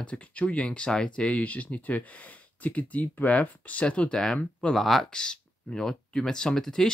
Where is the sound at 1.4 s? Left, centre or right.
Left.